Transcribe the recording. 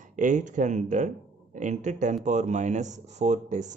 800 into 10 power minus 4 Tesla.